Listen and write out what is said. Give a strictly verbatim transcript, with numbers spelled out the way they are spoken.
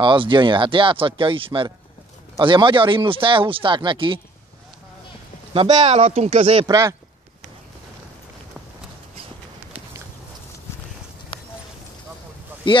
Az gyönyörű. Hát játszhatja is, mert azért a magyar himnuszt elhúzták neki. Na, beállhatunk középre. Ilyen.